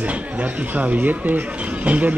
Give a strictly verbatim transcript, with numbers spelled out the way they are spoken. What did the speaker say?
Ya tú sabes, y este es un